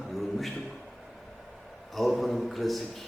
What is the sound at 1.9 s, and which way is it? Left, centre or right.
Speech, centre.